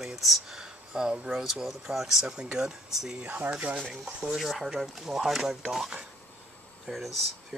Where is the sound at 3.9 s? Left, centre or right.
Centre.